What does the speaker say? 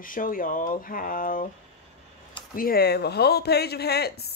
Show y'all how we have a whole page of hats.